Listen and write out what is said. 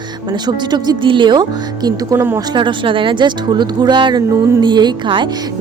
মানে সবজি টবজি দিলেও কিন্তু কোনো মশলা টশলা দেয় না, জাস্ট হলুদ গুঁড়ো আর নুন দিয়েই খায়।